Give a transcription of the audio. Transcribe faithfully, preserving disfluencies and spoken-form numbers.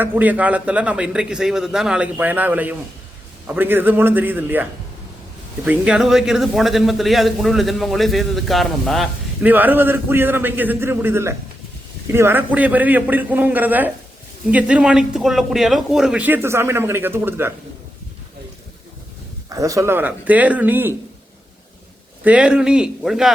வரக்கூடிய காலத்துல நம்ம இன்றைக்கு செய்வது தான் நாளைக்கு பயனா விளையும் அப்படிங்கிறது இது மூலம் தெரியுது இல்லையா? இப்ப இங்க அனுபவிக்கிறது போன ஜென்மத்திலேயே அதுக்கு முன்னாடி உள்ள ஜென்மங்களே செய்ததுக்கு காரணம்னா, இனி வருவதற்குரியதை நம்ம இங்க செஞ்சிட முடியுது இல்ல. இனி வரக்கூடிய பிறவி எப்படி இருக்கணுங்கிறத இங்க தீர்மானித்துக் கொள்ளக்கூடிய அளவுக்கு ஒரு விஷயத்தை சாமி நமக்கு இன்னைக்கு கத்துக் கொடுத்துட்டார். அதை சொல்ல வர தேரு நீ, தேரு நீ ஒழுங்கா.